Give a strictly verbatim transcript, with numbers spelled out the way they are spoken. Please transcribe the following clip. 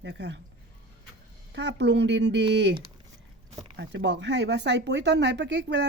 นะคะ ถ้าปรุงดินดี อาจจะบอกให้ว่าใส่ปุ๋ยตอนไหนป้ากิ๊กเวลา